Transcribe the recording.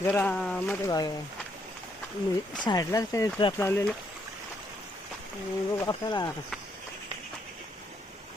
जरा मध्ये भाग म्हणजे साईडलाच ते ट्रॅप लावलेलं. बघू आपल्याला.